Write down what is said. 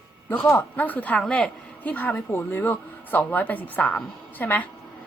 แล้วก็นั่นคือทางแรกที่พาไปโผล่เลเวล283 ใช่ไหม